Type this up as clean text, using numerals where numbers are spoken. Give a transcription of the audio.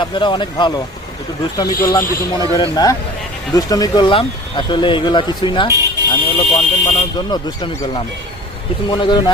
আপনারা অনেক ভালো। একটু দুষ্টমি করলাম, কিছু মনে করেন না, দুষ্টমি করলাম, আসলে এগুলা কিছুই না। আমি হলো কন্টেন্ট বানানোর জন্য দুষ্টমি করলাম, কিছু মনে করেন না।